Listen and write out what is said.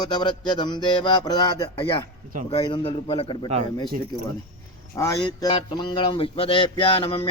వ్రత్యతం దేవ ప్రదాత. అయ్యా, ఒక 500 రూపాయలు అక్కడ పెట్టా, మేస్త్రికి ఇవ్వాలి. ఆయుష్మంగళం విశ్వదేవ్యా నమమ్య.